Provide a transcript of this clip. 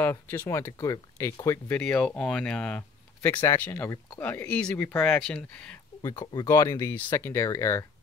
Just wanted to give a quick video on fix action, easy repair action regarding the secondary air.